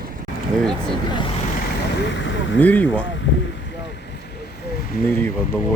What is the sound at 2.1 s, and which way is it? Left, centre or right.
Boat, left.